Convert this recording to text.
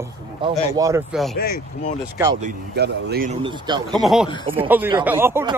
Oh, my water fell. Hey, come on, the scout leader. You got to lean on the scout leader. Come on, scout leader. Come on, scout leader. Oh,